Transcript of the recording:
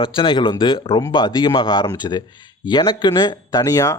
பிரச்சனைகள் வந்து ரொம்ப அதிகமாக ஆரம்பிச்சுது. எனக்குன்னு தனியாக